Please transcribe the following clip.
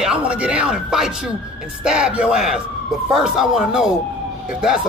I want to get down and fight you and stab your ass. But first I want to know if that's a